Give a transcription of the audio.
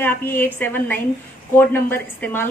आप ये 879 code number इस्तेमाल।